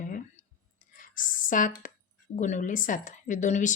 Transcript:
7 गुणवले 7 हे दोन.